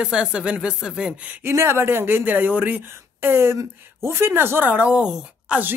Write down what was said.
Yesaya 7 verse 7 ine ya vhalea nga nḓila ya uri hu pfi na zwo raloho a zwi.